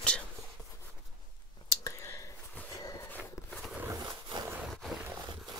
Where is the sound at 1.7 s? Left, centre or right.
Left.